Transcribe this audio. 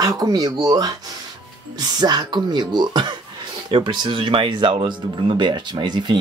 Comigo. Sarra comigo. Eu preciso de mais aulas do Bruno Berti, mas enfim.